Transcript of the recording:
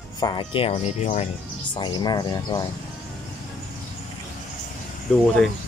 ฝาแก้วนี้พี่อ้อยนี่ใสมากเลยนะพี่อ้อย ดูสิ